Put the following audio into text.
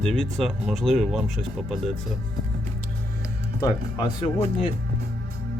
Дивіться, можливо, вам щось попадеться. Так, а сьогодні.